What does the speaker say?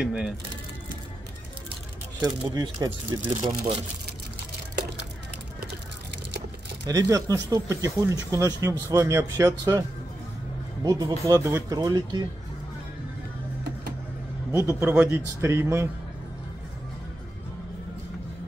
Сейчас буду искать себе для бомбар. Ребят, ну что, потихонечку начнем с вами общаться. Буду выкладывать ролики. Буду проводить стримы.